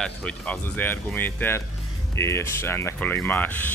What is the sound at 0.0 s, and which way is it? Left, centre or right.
Speech, centre.